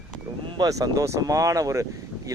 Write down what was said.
ரொம்ப சந்தோஷமான ஒரு.